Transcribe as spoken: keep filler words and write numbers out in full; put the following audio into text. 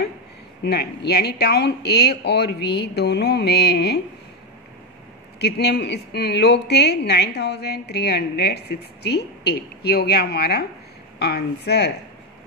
Nine, यानी town ए और B दोनों में कितने लोग थे? Nine thousand three hundred sixty eight. ये हो गया हमारा आंसर।